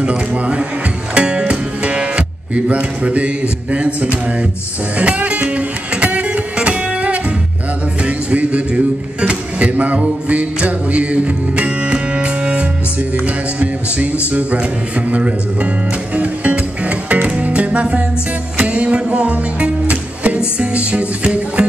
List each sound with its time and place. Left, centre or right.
0.3 s speech: right
1.1 s music: centre
8.0 s speech: right
9.9 s music: right
14.3 s speech: right
16.2 s music: right